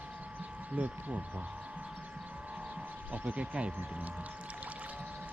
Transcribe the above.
เลิกโพดบ่ ออกไปใกล้ๆ พุ้นเป็นหยังครับ